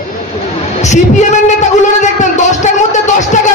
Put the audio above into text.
CPM এর নেতাগুলো দেখবেন 10টার মধ্যে 10 টাকা।